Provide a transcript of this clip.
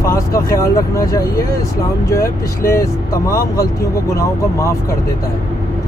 अल्फाज का ख्याल रखना चाहिए। इस्लाम जो है पिछले तमाम गलतियों को, गुनाहों को माफ़ कर देता है।